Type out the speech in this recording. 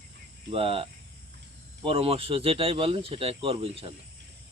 বা পরামর্শ যেটাই বলেন সেটাই করবো ইনশাল্লাহ।